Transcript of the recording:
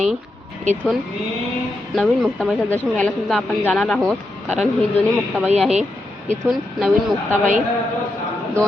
इथून नवीन मुक्ताबाईचं दर्शन घ्यायला सुद्धा आपण जाणार आहोत, कारण ही जुनी मुक्ताबाई आहे. इथून नवीन मुक्ताबाई 2.